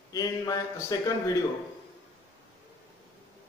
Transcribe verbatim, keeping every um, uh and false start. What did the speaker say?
In my second video.